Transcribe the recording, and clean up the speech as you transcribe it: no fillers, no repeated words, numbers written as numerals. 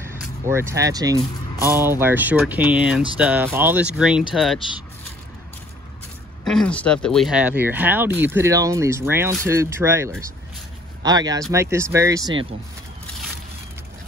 Or attaching all of our SureCan stuff, all this Green Touch stuff that we have here. How do you put it on these round tube trailers? All right, guys, make this very simple.